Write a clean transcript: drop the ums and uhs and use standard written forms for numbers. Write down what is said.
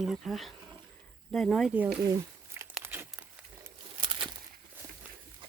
นี่นะคะ ได้น้อยเดียวเอง